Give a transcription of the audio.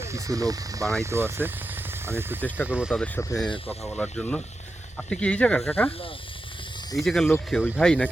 কিছু লোক বানাইতেও আছে। আমি একটু চেষ্টা করব তাদের সাথে কথা বলার জন্য। আপনি কি এই জায়গার কাকা? এই জায়গার লোককে ওই ভাই নাকি?